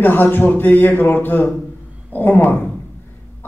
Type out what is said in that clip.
Կը յաջորդէ երկրորդը Օմար։